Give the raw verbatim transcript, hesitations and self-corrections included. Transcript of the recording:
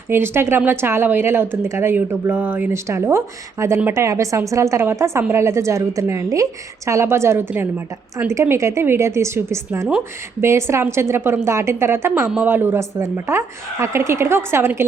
ఇన్స్టాగ్రామ్లో చాలా వైరల్ అవుతుంది కదా, యూట్యూబ్లో, ఇన్స్టాలో అదనమాట. యాభై సంవత్సరాల తర్వాత సంబరాలు అయితే జరుగుతున్నాయండి, చాలా బాగా జరుగుతున్నాయి అనమాట. అందుకే మీకైతే వీడియో తీసి చూపిస్తున్నాను. బేస్ రామచంద్రపురం దాటిన తర్వాత మా అమ్మ వాళ్ళ ఊరు వస్తుంది అనమాట. అక్కడికి ఇక్కడికి ఒక సెవెన్ కిలో.